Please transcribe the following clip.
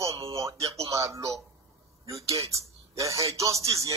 Wọn jẹ́ kó máa lọ, you get? Ẹ̀hẹ̀, justice yẹn.